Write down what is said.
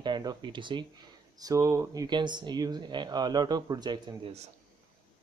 Kind of etc. So you can use a lot of projects in this.